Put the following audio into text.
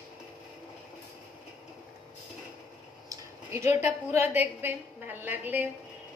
ভিডিওটা পুরো দেখবেন, ভাল লাগলে।